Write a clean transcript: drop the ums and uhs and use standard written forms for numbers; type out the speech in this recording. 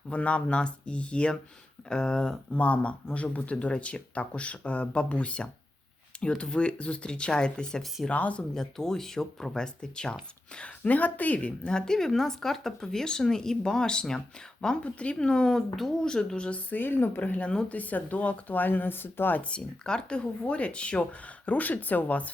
Вона в нас і є мама, може бути, до речі, також бабуся. І от ви зустрічаєтеся всі разом для того, щоб провести час. В негативі в нас карта повішений і башня. Вам потрібно дуже-дуже сильно приглянутися до актуальної ситуації. Карти говорять, що рушиться у вас.